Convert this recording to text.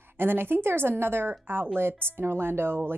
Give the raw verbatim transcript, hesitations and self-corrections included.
And then I think there's another outlet in Orlando, like